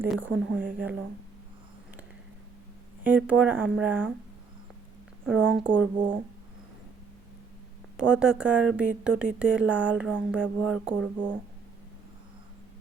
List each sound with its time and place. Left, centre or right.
0.0 s speech: centre
3.0 s speech: centre
5.3 s speech: right
5.6 s speech: centre
7.9 s speech: centre